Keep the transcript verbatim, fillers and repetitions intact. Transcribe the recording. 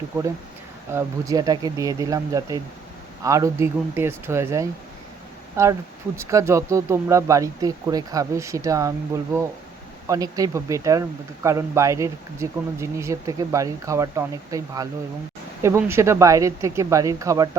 করে ভুজিয়াটাকে দিয়ে দিলাম যাতে আরও দ্বিগুণ টেস্ট হয়ে যায়। আর ফুচকা যত তোমরা বাড়িতে করে খাবে সেটা আমি বলবো অনেকটাই বেটার, কারণ বাইরের যে কোনো জিনিসের থেকে বাড়ির খাবারটা অনেকটাই ভালো এবং এবং সেটা বাইরের থেকে বাড়ির খাবারটা।